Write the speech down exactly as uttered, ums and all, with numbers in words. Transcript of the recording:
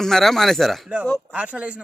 అంటున్నారా, మానేశారా? హాస్టల్ వేసిన.